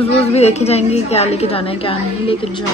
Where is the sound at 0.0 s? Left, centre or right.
Centre.